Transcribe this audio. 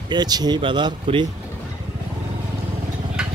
Ye chiji badar kuri.